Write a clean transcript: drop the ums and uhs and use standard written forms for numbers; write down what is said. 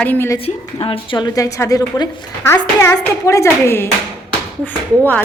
শাড়ি মেলেছি, আর চলো যাই ছাদের ওপরে। আস্তে আস্তে পড়ে যাবে। উফ, ও।